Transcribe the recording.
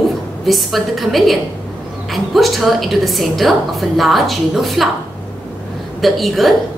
Whispered the chameleon, and pushed her into the center of a large yellow flower. The eagle